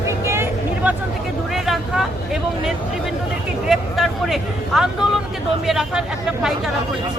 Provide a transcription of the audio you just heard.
নির্বাচন থেকে দূরে রাখা এবং নেতৃবৃন্দদেরকে গ্রেপ্তার করে আন্দোলনকে দমিয়ে রাখার একটা পাইতারা করেছে।